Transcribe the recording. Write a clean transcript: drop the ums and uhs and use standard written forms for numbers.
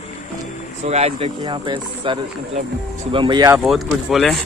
So guys देखिए यहाँ पे सर मतलब शुभम भैया बहुत कुछ बोले।